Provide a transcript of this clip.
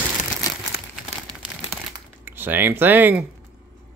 Same thing.